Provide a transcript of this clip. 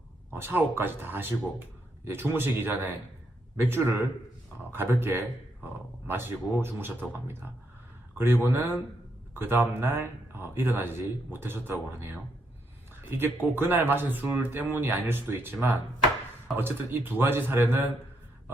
샤워까지 다 하시고 이제 주무시기 전에 맥주를 가볍게 마시고 주무셨다고 합니다. 그리고는 그 다음날 일어나지 못하셨다고 하네요. 이게 꼭 그날 마신 술 때문이 아닐 수도 있지만 어쨌든 이 두 가지 사례는